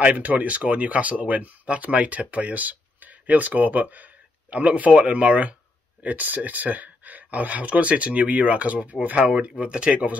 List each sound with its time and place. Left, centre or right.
0.1 s speech: right